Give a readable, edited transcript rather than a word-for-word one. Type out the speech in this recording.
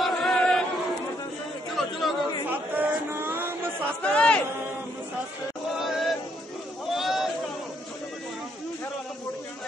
Satnam Satnam.